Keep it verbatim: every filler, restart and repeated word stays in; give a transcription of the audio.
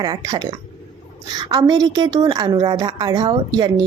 ठरला. अमेरिकेतून अनुराधा आढाव यांनी.